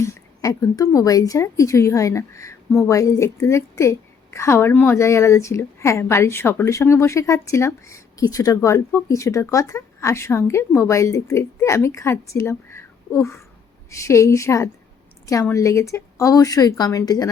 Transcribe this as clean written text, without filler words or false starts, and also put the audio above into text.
এখন তো মোবাইল ছাড়া কিছুই হয় না। মোবাইল দেখতে দেখতে খাওয়ার মজাই আলাদা ছিল। হ্যাঁ, বাড়ির সকলের সঙ্গে বসে খাচ্ছিলাম, কিছুটা গল্প, কিছুটা কথা, আর সঙ্গে মোবাইল দেখতে দেখতে আমি খাচ্ছিলাম। উফ, সেই স্বাদ! কেমন লেগেছে অবশ্যই কমেন্টে জানা।